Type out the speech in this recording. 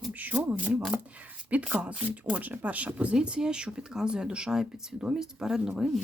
Що вони вам підказують? Отже, перша позиція, що підказує душа і підсвідомість перед новим.